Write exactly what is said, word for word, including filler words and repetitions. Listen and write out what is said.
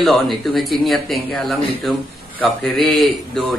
Lo ni tung chini teng ke alang ni tum ka phere do.